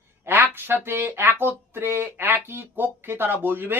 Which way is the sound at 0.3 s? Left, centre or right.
Right.